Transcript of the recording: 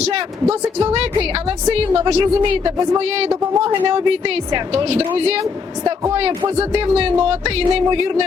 Вже досить великий, але все рівно, ви ж розумієте, без моєї допомоги не обійтися. Тож, друзі, з такої позитивної ноти і неймовірної.